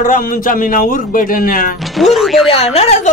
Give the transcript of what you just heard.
முன்சாமி, நான் ஊருக்கு போயிட்டேன்னு. ஊருக்கு போறியா? என்னடா?